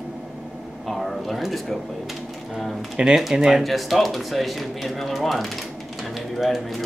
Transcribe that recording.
Our laryngoscope lead. And then My Gestalt would say she would be in Miller 1. I may be right, I may be